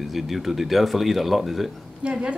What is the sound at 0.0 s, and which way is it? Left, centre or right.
Speech, centre.